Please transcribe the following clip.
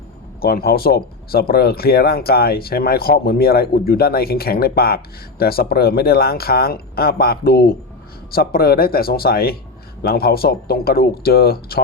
ก่อนเผาศพสัปเหร่อเคลียร์ร่างกายใช้ไม้เคาะเหมือนมีอะไรอุดอยู่ด้านในแข็งๆในปาก แต่สัปเหร่อไม่ได้ล้างค้าง อ้าปากดู สัปเหร่อได้แต่สงสัย หลังเผาศพตรงกระดูกเจอช้อน